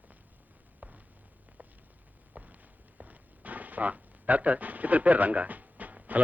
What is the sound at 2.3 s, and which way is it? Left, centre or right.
Walk, right.